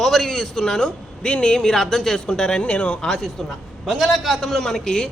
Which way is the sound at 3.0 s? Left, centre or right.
Centre.